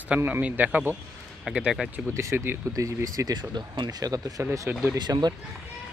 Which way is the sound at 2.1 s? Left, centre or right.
Right.